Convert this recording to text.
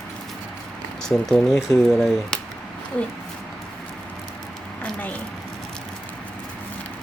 ส่วนตัวนี้คืออะไร อุ้ย อันไหน